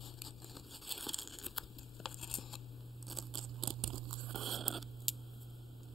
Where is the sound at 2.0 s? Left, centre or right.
Left.